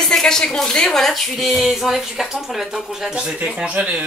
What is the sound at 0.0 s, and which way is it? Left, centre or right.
Speech, centre.